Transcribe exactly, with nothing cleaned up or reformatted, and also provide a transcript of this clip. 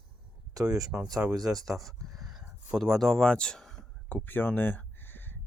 Tu już mam cały zestaw podładować kupiony.